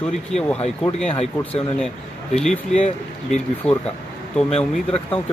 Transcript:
चोरी की है, वो हाई कोर्ट गए, हाई कोर्ट से उन्होंने रिलीफ लिए BLB 4 का। तो मैं उम्मीद रखता हूँ कि।